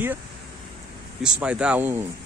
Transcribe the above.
Isso vai dar um